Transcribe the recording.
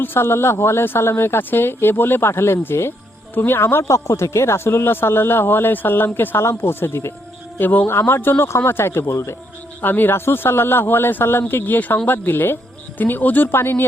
সাল্লাল্লাহু আলাইহি সাল্লামের কাছে এ বলে পাঠালেন যে, তুমি আমার পক্ষ থেকে রাসূলুল্লাহ সাল্লাল্লাহু আলাইহি সাল্লামকে সালাম পৌঁছে দিবে এবং আমার জন্য ক্ষমা চাইতে বলবে। আমি রাসূল সাল্লাল্লাহু আলাইহি সাল্লামকে গিয়ে সংবাদ দিলে তিনি অজুর পানি নিয়ে।